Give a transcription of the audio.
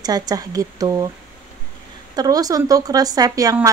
Cacah gitu. Terus untuk resep yang